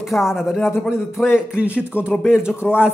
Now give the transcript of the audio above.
Canada. Nelle altre partite 3 clean sheet contro Belgio, Croazia.